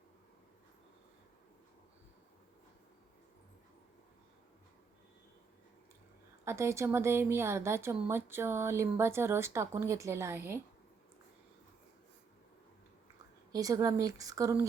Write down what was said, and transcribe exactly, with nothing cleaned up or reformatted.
आता याच्यामध्ये मी अर्धा चम्मच लिंबाचा रस टाकून घेतलेला आहे. हे सगळं मिक्स करून.